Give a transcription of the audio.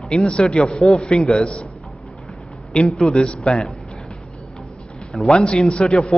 Insert your four fingers into this band. And once you insert your four